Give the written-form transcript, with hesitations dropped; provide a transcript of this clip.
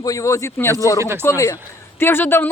Бойового зіткнення з ворогом? Коли? Ти вже давно.